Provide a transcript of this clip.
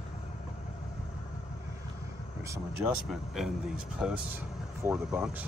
There's some adjustment in these posts for the bunks.